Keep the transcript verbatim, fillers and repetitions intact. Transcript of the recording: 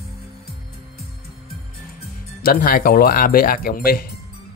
Đánh hai cầu loa a bê a cộng B.